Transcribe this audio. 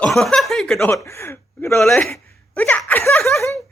โอ้ยกระโดด กระโดดเลยเฮ้ยจ้ะ